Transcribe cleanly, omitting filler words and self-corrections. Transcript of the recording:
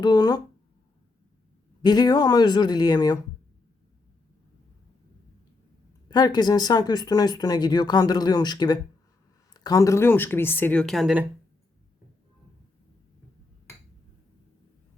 Olduğunu biliyor ama özür dileyemiyor. Herkesin sanki üstüne üstüne gidiyor, kandırılıyormuş gibi. Kandırılıyormuş gibi hissediyor kendini.